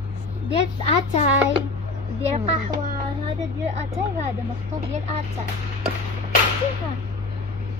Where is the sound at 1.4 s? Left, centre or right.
Centre.